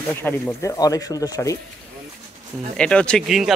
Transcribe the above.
শাড়ির মধ্যে অনেক সুন্দর শাড়ি। এটা হচ্ছে গ্রিন।